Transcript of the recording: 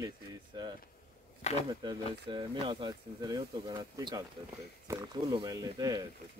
Siis pehmelt öeldes mina saatsin selle jutuga nad pikalt, et see üks hullumeelne idee, et.